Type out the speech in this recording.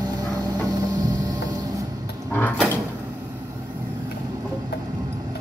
(no speech)